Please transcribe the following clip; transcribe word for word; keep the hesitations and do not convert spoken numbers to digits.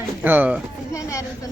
ஓ. சின்ன நேரம்.